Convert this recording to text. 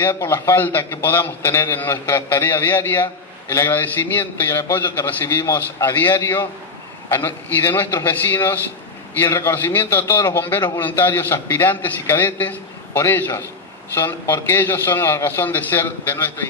Por la falta que podamos tener en nuestra tarea diaria, el agradecimiento y el apoyo que recibimos a diario y de nuestros vecinos, y el reconocimiento a todos los bomberos voluntarios, aspirantes y cadetes, por ellos, porque ellos son la razón de ser de nuestra.